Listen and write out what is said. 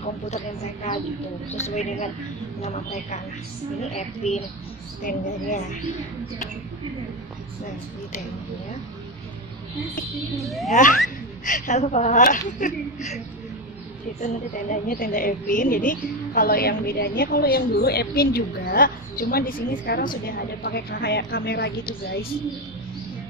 Komputernya mereka gitu, sesuai dengan nama mereka. Nah, ini Epin tendanya. Nah, di tendanya. Ya, halo Pak. Itu nanti tendanya tenda Epin. Jadi kalau yang bedanya, kalau yang dulu Epin juga, cuma di sini sekarang sudah ada pakai kayak kamera gitu guys.